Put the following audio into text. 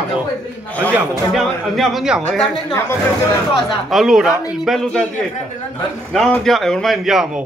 Andiamo, andiamo, andiamo, andiamo. Andiamo a prendere una cosa. Allora, il bello della diretta. No, andiamo, ormai andiamo.